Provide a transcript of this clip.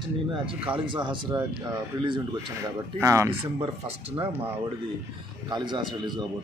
నేను actual calling సహస్ర release ఈవెంట్కి వచ్చాను కాబట్టి డిసెంబర్ 1న మా ఆవిడది కాలింగ్ సహస్ర రిలీజ్ కాబోతుంది.